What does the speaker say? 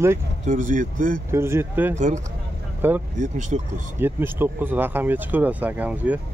407 407 40 40 79. 79 raqamga chiqaverasiz akamizga.